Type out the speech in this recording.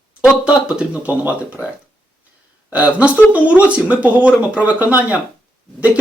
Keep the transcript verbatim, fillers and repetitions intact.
От так потрібно планувати проект. Е, В наступному році ми поговоримо про виконання декількох.